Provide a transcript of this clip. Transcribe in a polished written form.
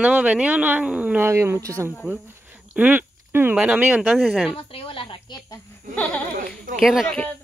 No hemos venido, no ha habido muchos zancudos. Bueno, amigo, entonces... Hemos traído la raqueta. ¿Qué raqueta?